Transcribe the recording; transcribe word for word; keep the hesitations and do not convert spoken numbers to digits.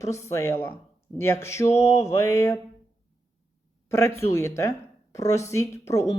Просила, якщо ви працюєте, просіть про.